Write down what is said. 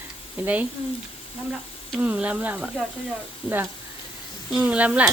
เห็นไหม ลำละ ลำละ สุดยอด สุดยอด เด้อ ลำละ